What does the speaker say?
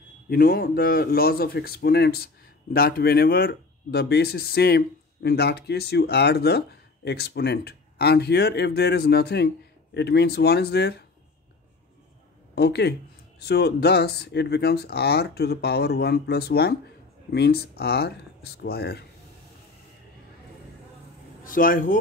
You know the laws of exponents, that whenever the base is same, in that case you add the exponent. And here if there is nothing, it means 1 is there. Okay, so thus it becomes r to the power 1 plus 1 means r square. So I hope.